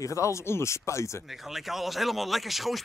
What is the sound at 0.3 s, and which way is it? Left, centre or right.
Speech, left.